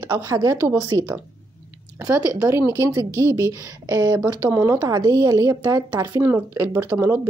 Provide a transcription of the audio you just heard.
أو حاجاته بسيطة. فتقدري انك انت تجيبي برطمانات عادية اللي هي بتاعت، عارفين البرطمانات.